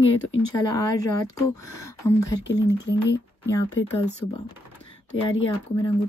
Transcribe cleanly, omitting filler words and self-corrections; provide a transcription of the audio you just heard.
तो इंशाल्लाह आज रात को हम घर के लिए निकलेंगे या फिर कल सुबह। तो यार ये आपको मेरा अंगूठा।